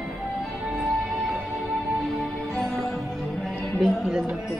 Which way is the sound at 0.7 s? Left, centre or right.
Centre.